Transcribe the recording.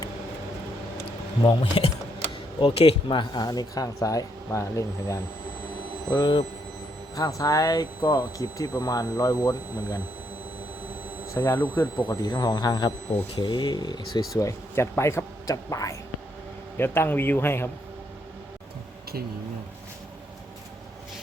มองไม่เห็น โอเค มาอันนี้ข้างซ้ายมาเร่งสัญญาณ ปึ๊บ ข้างซ้ายก็ขีดที่ประมาณ100โวลต์เหมือนกัน สัญญาณรูปขึ้นปกติทั้งสองข้างครับ โอเค สวยๆ จัดไปครับ จัดไป เดี๋ยวตั้งวิวให้ครับ โอเค.